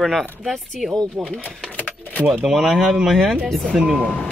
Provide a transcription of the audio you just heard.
Or not. That's the old one. What, the one I have in my hand? That's It's the new one.